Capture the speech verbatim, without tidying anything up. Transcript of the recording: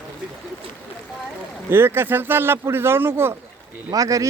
ए, कशाला चालला? पुढे जाऊ नको, माघारी.